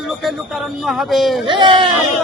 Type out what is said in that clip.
লোকে লোকারণ্য হবে।